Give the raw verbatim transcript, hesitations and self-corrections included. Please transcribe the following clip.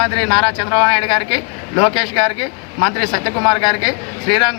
ముఖ్యమంత్రి నారా చంద్రబాబు నాయుడు గారికి, లోకేష్ గారికి, మంత్రి సత్యకుమార్ గారికి, శ్రీరామ్.